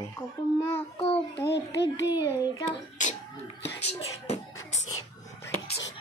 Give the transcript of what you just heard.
Kumako baby.